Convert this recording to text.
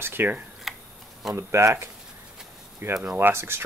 Here on the back, you have an elastic strap.